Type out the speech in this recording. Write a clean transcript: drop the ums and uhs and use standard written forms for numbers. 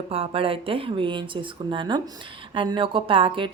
పాపడ్ అయితే వేయించేసుకున్నాను. అండ్ ఒక ప్యాకెట్.